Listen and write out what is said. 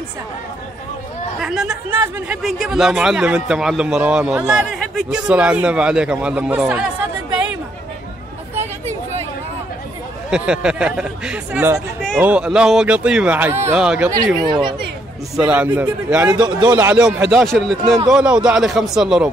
إحنا ناس بنحب نجيب. لا معلم، انت معلم مروان والله. والله بنحب نجيب. بالصلاة على النبي عليك يا معلم مروان. على صدر البهيمة. لا هو قطيمة حق، قطيم هو. الصلاة على النبي. يعني دول عليهم 11 الاثنين دول، وده عليه 5 الا ربع.